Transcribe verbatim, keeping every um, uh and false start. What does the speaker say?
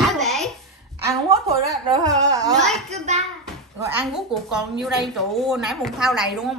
Ăn không hết thôi đó. Rồi, rồi ăn cuối cuộc còn nhiêu đây, trụ nãy một thao đầy luôn.